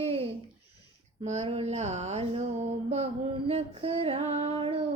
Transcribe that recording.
મારો લાલો બહુ નખરાળો.